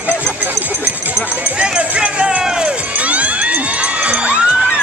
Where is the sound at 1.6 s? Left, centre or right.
Right.